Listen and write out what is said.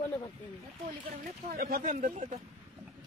ଏ ଫତେନ ଦେ।